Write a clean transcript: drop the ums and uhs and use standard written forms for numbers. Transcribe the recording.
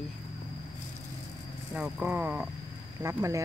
เราก็รับมาแล้ว